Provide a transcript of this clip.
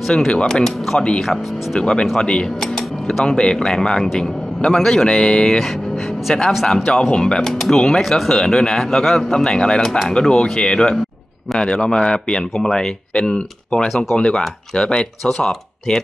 ซึ่งถือว่าเป็นข้อดีครับ ถือว่าเป็นข้อดี คือต้องเบรกแรงมากจริง แล้วมันก็อยู่ใน setup 3จอผมแบบดูไม่เคอะเขินด้วยนะ แล้วก็ตำแหน่งอะไรต่างๆ ก็ดูโอเคด้วย มาเดี๋ยวเรามาเปลี่ยนพวงมาลัยเป็นพวงมาลัยทรงกลมดีกว่า เดี๋ยวไปทดสอบ test.